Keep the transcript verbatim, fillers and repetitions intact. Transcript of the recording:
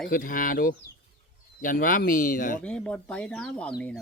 ຄືຫາດູ ยันว่ามีเลย บ่มีบ่อนไปนะว่างนี่นะ.